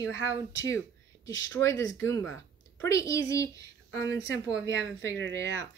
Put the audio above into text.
You how to destroy this Goomba. Pretty easy and simple if you haven't figured it out.